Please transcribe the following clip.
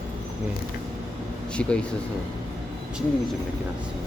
예, 쥐가 있어서 진드기 좀 이렇게 놨습니다.